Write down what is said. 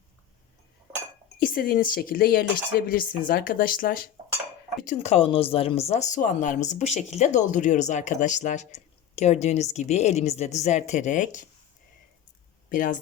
İstediğiniz şekilde yerleştirebilirsiniz arkadaşlar. Bütün kavanozlarımıza soğanlarımızı bu şekilde dolduruyoruz arkadaşlar. Gördüğünüz gibi elimizle düzelterek biraz.